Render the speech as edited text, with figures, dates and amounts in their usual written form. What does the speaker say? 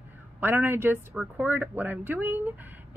Why don't I just record what I'm doing?